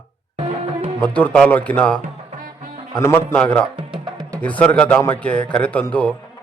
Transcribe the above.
ಮದ್ದೂರು ತಾಲೂಕಿನ ಹನುಮಂತನಗರ ನಿಸರ್ಗಧಾಮಕ್ಕೆ ಕರೆತಂದು.